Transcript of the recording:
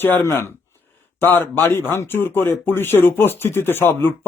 Chairman, তার বাড়ি ভাঙচুর করে পুলিশের উপস্থিতিতে সব লুটপাট।